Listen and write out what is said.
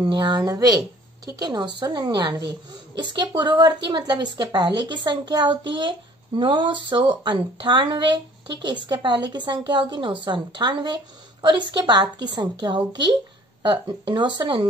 999, ठीक है, 999। इसके पूर्ववर्ती मतलब इसके पहले की संख्या होती है 998, ठीक है, इसके पहले की संख्या होगी 998 और इसके बाद की संख्या होगी 999।